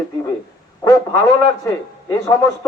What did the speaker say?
দিবে। খুব ভালো লাগছে এই সমস্ত।